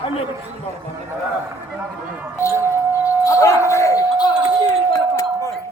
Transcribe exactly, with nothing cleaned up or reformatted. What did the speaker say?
அப்பா, அப்பா, இங்கே இருப்பாருப்பா.